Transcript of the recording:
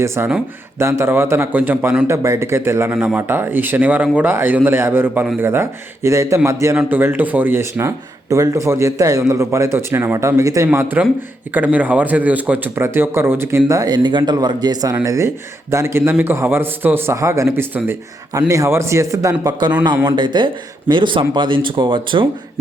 చేశాను. దాని తర్వాత నాకు కొంచెం పని ఉంటే బయటకైతే వెళ్ళాను అన్నమాట. ఈ శనివారం కూడా 550 రూపాయలు ఉంది కదా, ఇదైతే మధ్యాహ్నం 12 to 4 చేసిన. 12 to 4 చేస్తే 500 రూపాయలు అయితే వచ్చినాయి అనమాట. మిగతాయి మాత్రం ఇక్కడ మీరు హవర్స్ అయితే చూసుకోవచ్చు. ప్రతి ఒక్క రోజు కింద ఎన్ని గంటలు వర్క్ చేస్తాననేది దాని కింద మీకు హవర్స్తో సహా కనిపిస్తుంది. అన్ని హవర్స్ చేస్తే దాని పక్కన ఉన్న అమౌంట్ అయితే మీరు సంపాదించుకోవచ్చు.